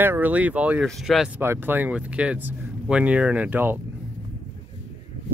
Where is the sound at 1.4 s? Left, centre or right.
Right.